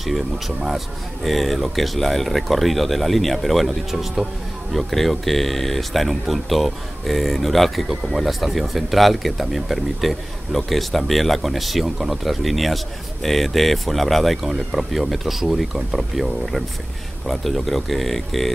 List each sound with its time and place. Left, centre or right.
0.0 s speech: centre